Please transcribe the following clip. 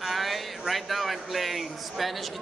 Right now I'm playing Spanish.